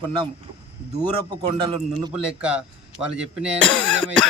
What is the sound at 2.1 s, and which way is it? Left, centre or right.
Speech, centre.